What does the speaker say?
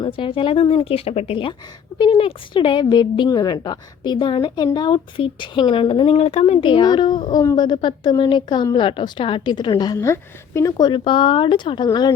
ചിലതൊന്നും എനിക്ക് ഇഷ്ടപ്പെട്ടില്ല. പിന്നെ next day wedding ആണ് കേട്ടോ. അപ്പോൾ ഇതാണ് എന്റെ ഔട്ട്ഫിറ്റ്. എങ്ങനെയുണ്ടെന്ന് നിങ്ങൾ കമൻറ്റ് ചെയ്യുക. ഒരു 9-10 മണിയൊക്കെ ആകുമ്പോഴാട്ടോ സ്റ്റാർട്ട് ചെയ്തിട്ടുണ്ടായിരുന്നത്. പിന്നെ ഒരുപാട് ചടങ്ങുകളുണ്ട്.